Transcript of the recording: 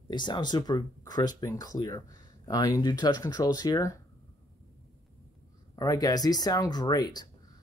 They sound super crisp and clear. You can do touch controls here. All right, guys, these sound great.